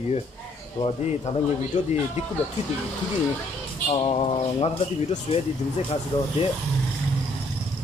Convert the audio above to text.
ཡོད་རོ། འདི་ད་ལྟ་ངའི་བི་ཌིའོ་འདི་འདི་རྐུབ་ལ་མཐུད་དེ་མཐུད་ཀྱི་ཡིན། ང་ད་ལྟ་འདི་བི་ཌིའོ་བཟོ་ཡ་འདི་རྒྱུ་མཚན་གང་ཟེར་རོ་དེ།